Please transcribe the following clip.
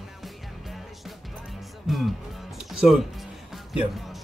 So, yeah.